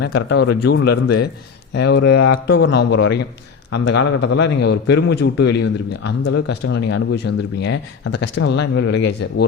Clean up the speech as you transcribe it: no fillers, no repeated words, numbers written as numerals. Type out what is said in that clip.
கரெக்டாக ஒரு ஜூன்லேருந்து ஒரு அக்டோபர் நவம்பர் வரைக்கும் அந்த காலகட்டத்தில் நீங்கள் ஒரு பெருமூச்சு விட்டு வெளியே வந்திருப்பீங்க. அந்தளவுக்கு கஷ்டங்களை நீங்கள் அனுபவிச்சு வந்திருப்பீங்க. அந்த கஷ்டங்கள்லாம் இனிமேல் விலகியாச்சு சார். ஒரு